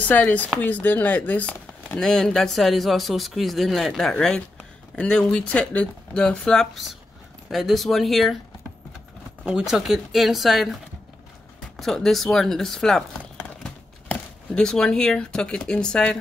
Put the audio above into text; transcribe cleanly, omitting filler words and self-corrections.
Side is squeezed in like this, and then that side is also squeezed in like that, right? And then we take the flaps like this one here, and we tuck it inside. Tuck this one, this flap, this one here, tuck it inside.